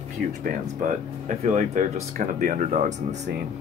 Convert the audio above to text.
huge bands, but I feel like they're just kind of the underdogs in the scene.